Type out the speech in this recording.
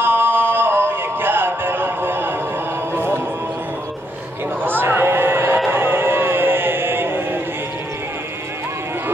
کعبه رو بود این حسین.